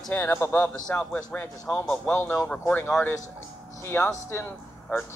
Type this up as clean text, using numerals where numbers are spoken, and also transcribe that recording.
10 up above the Southwest Ranch is home of well-known recording artist Kiastin.